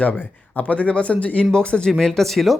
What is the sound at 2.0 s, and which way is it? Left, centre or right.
Speech, centre.